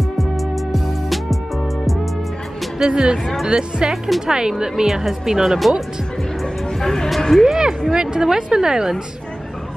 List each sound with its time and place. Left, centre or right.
0.2 s music: centre
2.8 s speech: centre
6.4 s speech: centre
7.4 s a sound: centre
7.9 s speech: centre